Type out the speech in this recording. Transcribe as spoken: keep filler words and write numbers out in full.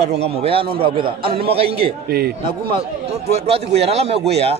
Tunga mubea nundu wa kwitha andu ni moka ingi na kuma twathi kuya na ala mekuya.